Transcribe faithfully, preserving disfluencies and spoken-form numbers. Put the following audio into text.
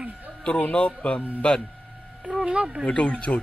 Truno Bamban. Truno Bamban. Waduh, hijau.